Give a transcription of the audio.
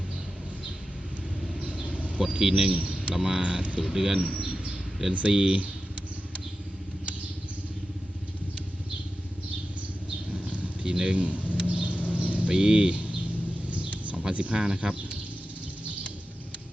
กดคีย์หนึ่งเรามาสู่เดือน 4 ทีหนึ่ง ปี 2015 นะครับ